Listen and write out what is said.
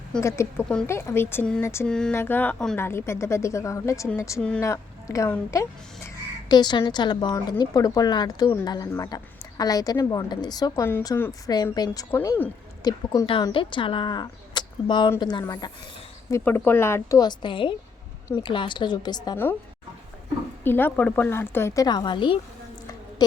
ఇంకా తిప్పుకుంటే అవి చిన్న చిన్నగా ఉండాలి, పెద్ద పెద్దగా కాకుండా చిన్న చిన్నగా ఉంటే టేస్ట్ అనేది చాలా బాగుంటుంది. పొడి పొడిలాడుతూ ఉండాలన్నమాట, అలా అయితేనే బాగుంటుంది. సో కొంచెం ఫ్లేమ్ పెంచుకొని తిప్పుకుంటూ ఉంటే చాలా బాగుంటుంది అనమాట. ఇవి పొడి పొడిలాడుతూ వస్తాయి, మీకు లాస్ట్లో చూపిస్తాను. ఇలా పొడి పొడిలాడుతూ అయితే రావాలి.